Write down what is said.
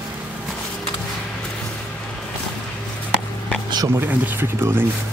Somebody entered the freaky building.